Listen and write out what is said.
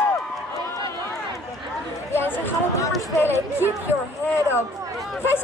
Ja, ze gaan het nummer spelen Keep Your Head Up.